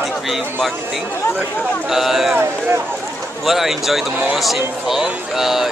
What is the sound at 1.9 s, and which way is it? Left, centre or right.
Speech, centre.